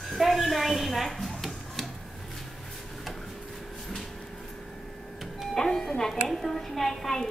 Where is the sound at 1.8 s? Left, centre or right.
Centre.